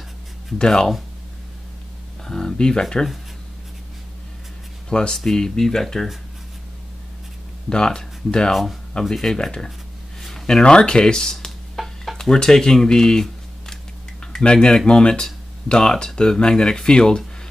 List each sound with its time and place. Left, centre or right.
0.6 s speech: centre
2.2 s speech: centre
4.8 s speech: centre
7.7 s speech: centre
9.0 s speech: centre
9.3 s speech: centre
10.8 s a sound: left
14.4 s speech: left